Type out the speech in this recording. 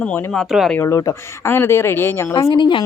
മോന് മാത്രമേ അറിയുള്ളൂ കേട്ടോ. അങ്ങനെ ദേ റെഡിയായി ഞങ്ങൾ. അങ്ങനെ.